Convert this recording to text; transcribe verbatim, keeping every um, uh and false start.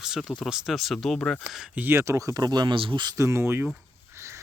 Все тут росте, все добре. Є трохи проблеми з густиною.